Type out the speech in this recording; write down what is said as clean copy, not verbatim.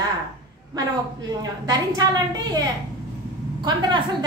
మనం ధరించాలంటే కొందరు అసలు.